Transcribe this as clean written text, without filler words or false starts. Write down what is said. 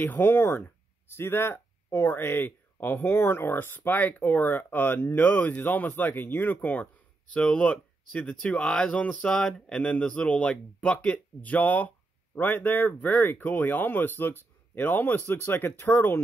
A horn. See that? Or a horn or a spike or a nose. He's almost like a unicorn. So look, see the two eyes on the side and then this little like bucket jaw right there. Very cool. It almost looks like a turtle.